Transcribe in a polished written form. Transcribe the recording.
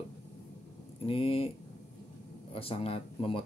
Ini sangat.